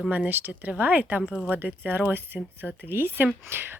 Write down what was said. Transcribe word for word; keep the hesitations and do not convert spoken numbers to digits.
У мене ще триває, там виводиться Рос сімсот вісім.